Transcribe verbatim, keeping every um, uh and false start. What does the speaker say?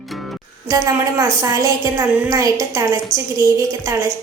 ഇതാ നമ്മുടെ മസാലയൊക്കെ നന്നായിട്ട് തിളച്ച് ഗ്രേവിയൊക്കെ തിള.